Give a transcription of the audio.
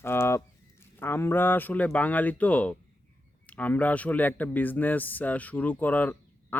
আমরা আসলে বাঙালি তো, আমরা আসলে একটা বিজনেস শুরু করার।